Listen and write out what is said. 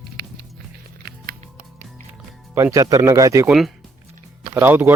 75 नग आहेत एकूण. राऊत.